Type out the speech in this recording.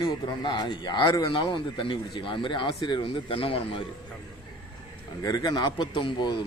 ஊற்றுறோம்னா யார் வேணாலும் வந்து தண்ணி குடிச்சிக்கலாம். அது மாதிரி ஆசிரியர் வந்து தென்னை மரம் மாதிரி. அங்கே இருக்க 49.